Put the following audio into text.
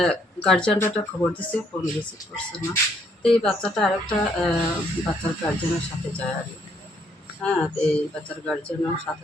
গার্জিয়ানরা খবর দিছে, phone receive করছে না। তো এই বাচ্চাটা আরেকটা বাচ্চার গার্জিয়ানের সাথে যায় আর কি। হ্যাঁ, তো এই বাচ্চার গার্জিয়ানের সাথে।